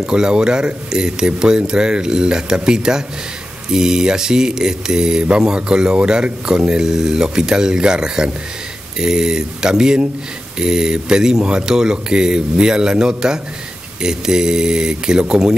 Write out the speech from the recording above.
Colaborar, pueden traer las tapitas y así vamos a colaborar con el Hospital Garrahan. También pedimos a todos los que vean la nota que lo comuniquen.